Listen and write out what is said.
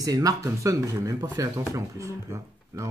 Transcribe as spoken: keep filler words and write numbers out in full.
C'est une marque Thomson, mais j'ai même pas fait attention en plus. Là,